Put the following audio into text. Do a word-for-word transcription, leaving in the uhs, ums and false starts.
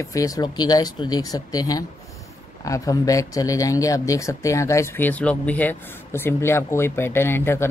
Face lock की guys, तो देख सकते हैं आप, हम बैक चले जाएंगे। आप देख सकते हैं यहाँ guys face lock भी है। तो सिंपली आपको वही पैटर्न एंटर करना।